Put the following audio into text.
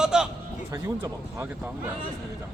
자기 혼자 막 다 하겠다 한 거야. 그냥.